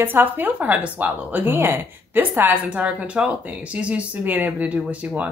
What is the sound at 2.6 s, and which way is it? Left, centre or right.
Speech, centre.